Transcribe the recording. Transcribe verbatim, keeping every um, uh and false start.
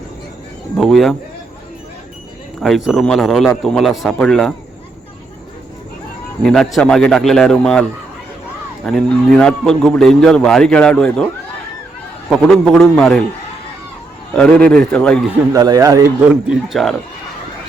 बघूया. आईचा रुमाल हरवला, तो मला सापडला. निनादच्या मागे टाकलेला आहे रुमाल आणि निनाद पण खूप डेंजर भारी खेळाडू आहे तो, पकडून पकडून मारेल. अरे रे रे, त्याला घेऊन झाला यार. एक, दोन, तीन, चार.